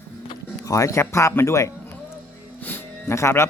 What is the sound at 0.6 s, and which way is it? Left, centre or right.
Speech, left.